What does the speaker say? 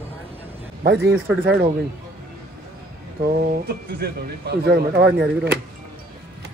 भाई जीन्स तो डिसाइड हो गई, तो आवाज़ नहीं आ रही तो।